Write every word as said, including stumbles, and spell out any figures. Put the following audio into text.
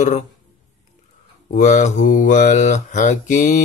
Wa huwal hakim.